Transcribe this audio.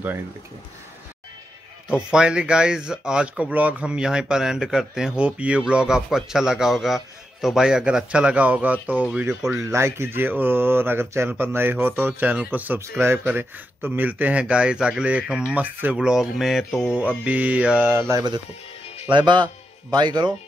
देखिए। तो finally guys आज का व्लॉग हम यहीं पर एंड करते हैं। होप ये व्लॉग आपको अच्छा लगा होगा। तो भाई अगर अच्छा लगा होगा तो वीडियो को लाइक कीजिए और अगर चैनल पर नए हो तो चैनल को सब्सक्राइब करें। तो मिलते हैं गाइज अगले एक मस्त से व्लॉग में। तो अभी लाइबा देखो, लाइबा बाय करो।